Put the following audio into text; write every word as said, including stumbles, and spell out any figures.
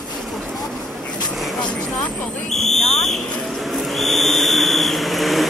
Būs labi. Vēl viņš nāk to līkumu, Jāni.